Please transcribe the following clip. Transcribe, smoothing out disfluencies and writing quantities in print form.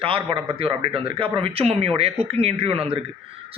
Star படம் பற்றி ஒரு அப்டேட் வந்திருக்கு. அப்புறம் விச்சு மம்மியோடைய குக்கிங் இன்டர்வியூ ஒன்று வந்திருக்கு. ஸோ.